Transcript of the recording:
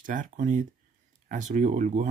کنید. از روی الگوها.